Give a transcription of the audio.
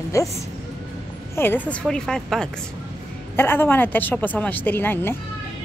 And this, hey, this is 45 bucks. That other one at that shop was how much? 39, ne?